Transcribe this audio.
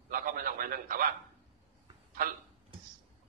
เราก็ไม่ต้องไปนั่นแต่ว่า